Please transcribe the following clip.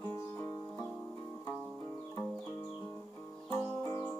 (no speech)